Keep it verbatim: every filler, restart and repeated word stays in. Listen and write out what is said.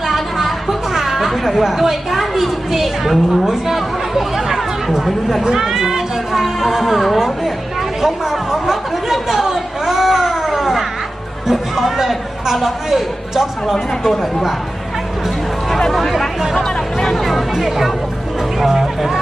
แล้วนะคะคุณขา มาคุยหน่อยดีกว่า หน่วยก้านดีจริง โอ้ย ๆเชิญเข้ามาคุยกันค่ะ โอ้ไม่รู้จะเลือกอะไรดีโอ้โหเนี่ยเขามาพร้อมกับเครื่องดื่มอ่าเตรียมพร้อมเลยอ่ะเราให้จ็อกของเราแนะนำตัวหน่อยดีกว่า เอ่อเป็น